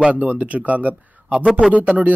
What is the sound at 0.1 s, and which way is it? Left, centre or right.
Speech, right.